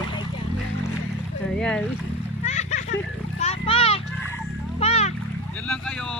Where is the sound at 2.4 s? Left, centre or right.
Centre.